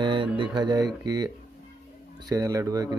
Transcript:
देखा जाए कि सेना लड़ुआ।